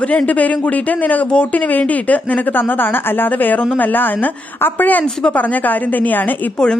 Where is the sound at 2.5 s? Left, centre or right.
Left.